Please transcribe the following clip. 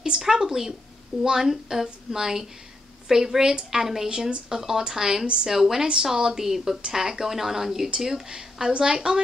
It's probably one of my favorite animations of all time. So when I saw the book tag going on on YouTube, I was like, oh my